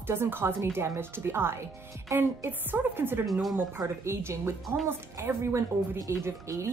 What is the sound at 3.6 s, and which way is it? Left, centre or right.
A woman's voice, right.